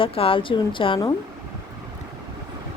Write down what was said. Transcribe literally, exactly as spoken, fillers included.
కాల్చి ఉంచాను.